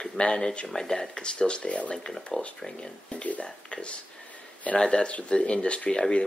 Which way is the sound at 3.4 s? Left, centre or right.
Left.